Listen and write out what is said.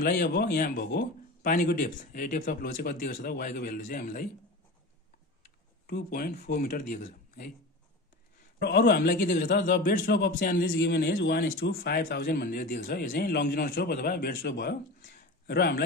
हामीलाई अब यहाँ भएको पानीको depth, depth of flow चाहिँ कति दिएको छ त? वाइको भ्यालु चाहिँ हामीलाई 2.4 मिटर दिएको छ है। र अरू हामीलाई के दिएको छ त? The bed slope of channel is given as 1:5000 भनेर दिएको छ। यो चाहिँ लङ्गिट्युडनल स्लोप अथवा बेड स्लोप भयो। र हामीलाई।